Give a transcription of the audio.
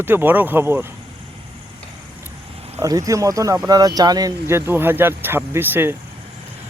বড় খবর, রীতিমতন আপনারা জানেন যে 2026-এ।